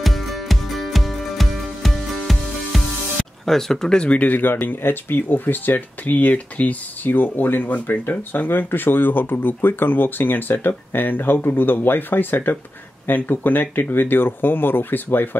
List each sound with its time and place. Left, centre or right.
0.0 s music: centre
4.0 s speech: left